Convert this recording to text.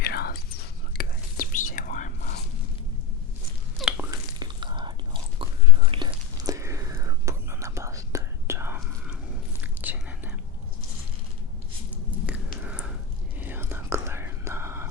Biraz hiçbir şey var mı? Güzel, yok. Şöyle burnuna bastıracağım. Çenene. Yanaklarına.